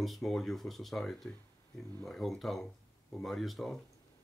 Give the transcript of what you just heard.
Small UFO society in my hometown of Mariestad.